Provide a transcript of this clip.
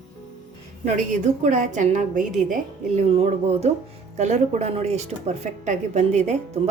ನೋಡಿ, ಇದು ಕೂಡ ಚೆನ್ನಾಗಿ ಬೇಯ್ದಿದೆ. ಇಲ್ಲಿ ನೀವು ನೋಡ್ಬೋದು, ಕಲರು ಕೂಡ ನೋಡಿ ಎಷ್ಟು ಪರ್ಫೆಕ್ಟಾಗಿ ಬಂದಿದೆ. ತುಂಬ.